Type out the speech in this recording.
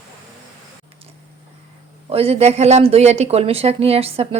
ওই যে দেখালাম 2 আটি কলমি শাক নিয়ে আসছে আপনার।